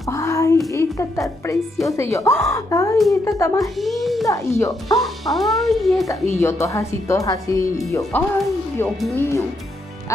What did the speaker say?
Ay, esta está preciosa. Y yo, ay, esta está más linda. Y yo, ay, esta. Y yo, todas así, todas así. Y yo, ay, Dios mío.